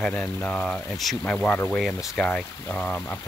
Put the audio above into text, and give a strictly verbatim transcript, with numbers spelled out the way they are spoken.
Ahead and, uh, and shoot my water way in the sky. Um, I'm